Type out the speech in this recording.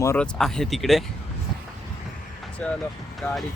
समोरच आहे तिकडे. चलो गाडी.